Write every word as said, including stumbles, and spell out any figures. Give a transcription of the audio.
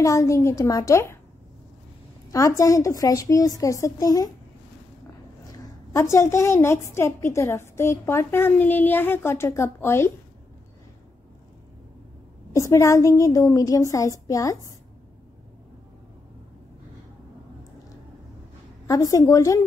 डाल देंगे टमाटर। आप चाहें तो फ्रेश भी यूज़ कर सकते हैं। अब चलते हैं नेक्स्ट स्टेप की तरफ। तो एक पॉट में हमने ले लिया है quarter cup oil. इसमें डाल देंगे दो मीडियम साइज प्याज। अब इसे गोल्डन।